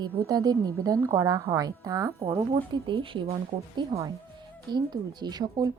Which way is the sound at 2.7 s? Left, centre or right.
Right.